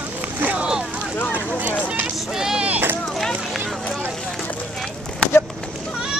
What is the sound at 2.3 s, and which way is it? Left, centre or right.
Vehicle, centre.